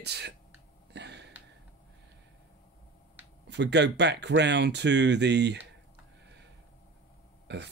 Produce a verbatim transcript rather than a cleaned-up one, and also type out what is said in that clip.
If we go back round to the